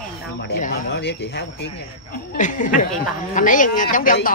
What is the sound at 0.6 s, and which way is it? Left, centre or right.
Speech, left.